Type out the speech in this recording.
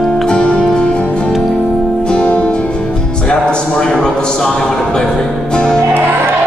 So I got up this morning and wrote this song I want to play for you.